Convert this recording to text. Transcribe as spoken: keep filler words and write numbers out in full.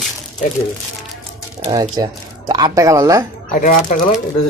একই। আচ্ছা, তো আটটা কালার না? এটা আটটা কালার, এটা।